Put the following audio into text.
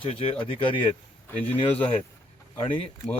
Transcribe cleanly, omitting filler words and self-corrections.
जे अधिकारी आहेत, इंजिनियर्स आहेत आणि.